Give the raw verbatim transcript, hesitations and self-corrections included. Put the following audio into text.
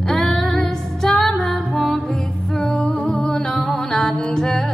And this time it won't be through, no, not until.